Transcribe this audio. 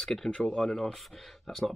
Skid control on and off, that's not